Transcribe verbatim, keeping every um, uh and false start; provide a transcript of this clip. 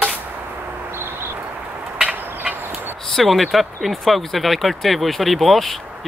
Seconde étape, une fois que vous avez récolté vos jolies branches, il